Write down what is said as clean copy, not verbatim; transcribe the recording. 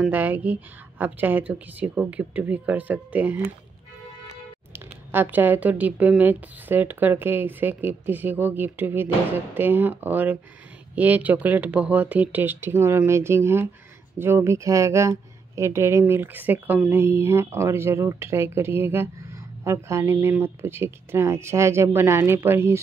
आएगी। आप चाहे तो किसी को गिफ्ट भी कर सकते हैं। आप चाहे तो डिब्बे में सेट करके इसे किसी को गिफ्ट भी दे सकते हैं। और ये चॉकलेट बहुत ही टेस्टी और अमेजिंग है। जो भी खाएगा ये डेयरी मिल्क से कम नहीं है। और ज़रूर ट्राई करिएगा। और खाने में मत पूछिए कितना अच्छा है। जब बनाने पर ही।